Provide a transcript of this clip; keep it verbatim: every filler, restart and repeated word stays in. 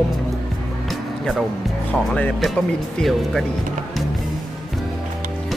ยาดมของอะไรเนี่ย Peppermint Field ก็ดี